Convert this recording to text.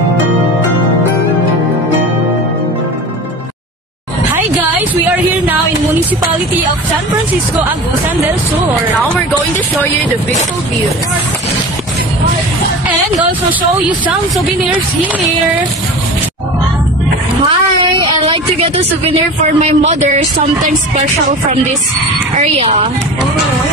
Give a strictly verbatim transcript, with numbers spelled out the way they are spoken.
Hi guys, we are here now in Municipality of San Francisco, Agusan del Sur. Now we're going to show you the beautiful views. And also show you some souvenirs here. Hi, I like to get a souvenir for my mother, something special from this area.